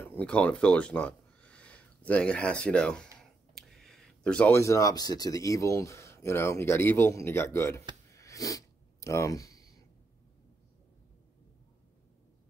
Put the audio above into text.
We call it filler's not thing. It has, you know, there's always an opposite to the evil. You know, you got evil and you got good.